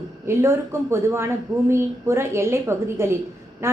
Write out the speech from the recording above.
எல்லோருக்கும் பொதுவான பூமியின் புற எல்லைப் பகுதிகளில்.